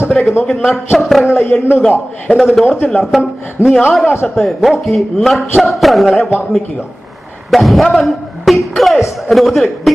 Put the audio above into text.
ആകാശത്തിലേക്ക് നോക്കി നക്ഷത്രങ്ങളെ എണ്ണുക എന്നതിന്റെ ഒറിജിനൽ അർത്ഥം നീ ആകാശത്തെ നോക്കി നക്ഷത്രങ്ങളെ വർണ്ണിക്കുക. The heaven declares, original.